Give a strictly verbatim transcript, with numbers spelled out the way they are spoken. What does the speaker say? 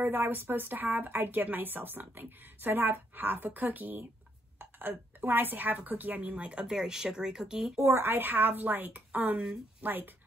That I was supposed to have, I'd give myself something. So I'd have half a cookie. Uh, when I say half a cookie, I mean like a very sugary cookie. Or I'd have like, um, like